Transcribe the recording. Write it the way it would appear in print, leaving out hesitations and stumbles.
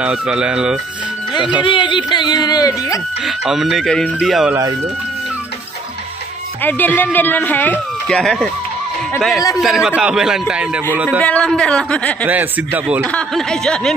आवत रहले हैं लोग। हमने का इंडिया वाला है लोग। बेलम बेलम है। क्या है? तेरे बताओ वैलेंटाइन डे बोलो तो। बेलम बेलम है। रे सीधा बोल। हम नहीं जाने।